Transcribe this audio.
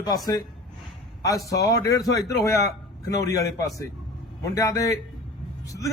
پاسے، اج 100 150 ایدھر ہویا کھنوری والے پاسے۔ منڈیاں دے۔